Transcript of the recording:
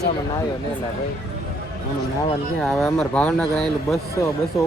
આમાં નાયો ને લા ભાઈ, આમાં નાવાનું ક્યાં આવે? અમારે ભાવનગર આવેલું 200 200.